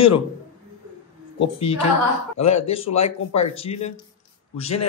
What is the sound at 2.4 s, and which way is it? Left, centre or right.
Speech, left.